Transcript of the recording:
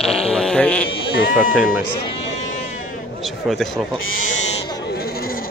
تبارك الله كاين الوفا كاين، الله يستر. شوفوا هذه خروفه.